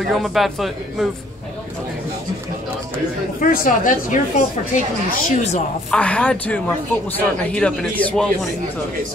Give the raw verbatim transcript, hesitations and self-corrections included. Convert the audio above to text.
You're on my bad foot. Move. First off, that's your fault for taking your shoes off. I had to. My foot was starting to heat up and it swells when it heats up.